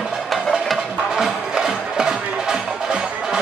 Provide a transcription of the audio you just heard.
(no speech)